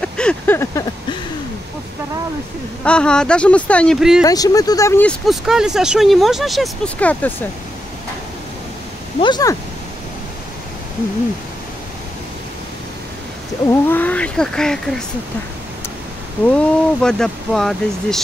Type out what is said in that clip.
Постаралися. Ага, даже мы с Таней приезжали. Раньше мы туда вниз спускались, а что, не можно сейчас спускаться? Можно? Угу. Ой, какая красота. О, водопады здесь.